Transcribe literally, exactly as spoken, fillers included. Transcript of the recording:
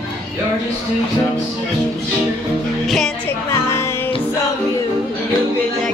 You're just too good to be true. Can't take my eyes off you. Looking like.